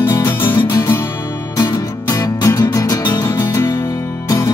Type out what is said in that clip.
(no speech)